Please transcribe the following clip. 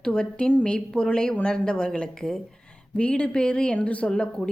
தத்துவத்தின் மெய்ப்பொருளை உணர்ந்தவர்களுக்கு வீடு பேறு என்று சொல்லக்கூடிய.